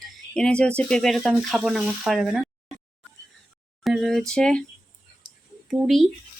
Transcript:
এনেছে হচ্ছে পেঁপে, এটা তো আমি খাবো না, আমার খাওয়া যাবে না। রয়েছে পুরি।